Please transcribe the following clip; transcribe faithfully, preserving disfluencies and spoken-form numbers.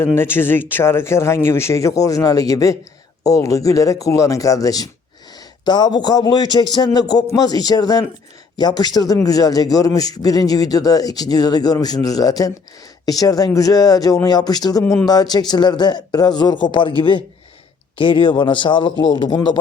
Ne çizik, çarık, herhangi bir şey yok. Orijinali gibi oldu. Gülerek kullanın kardeşim. Daha bu kabloyu çeksen de kopmaz. İçeriden yapıştırdım güzelce. Görmüş birinci videoda, ikinci videoda görmüşsündür zaten. İçeriden güzelce onu yapıştırdım. Bunu daha çekseler de biraz zor kopar gibi geliyor bana. Sağlıklı oldu. Bunu da